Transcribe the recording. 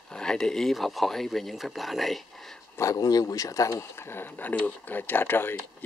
Hãy để ý và học hỏi về những phép lạ này, và cũng như quỷ Sa Tăng đã được Cha Trời.